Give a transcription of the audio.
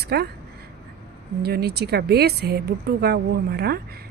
इसका जो नीचे का बेस है बुट्टू का वो हमारा।